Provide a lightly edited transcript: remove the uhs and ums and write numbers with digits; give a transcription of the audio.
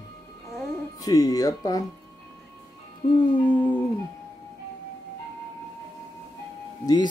Sí, apa. This.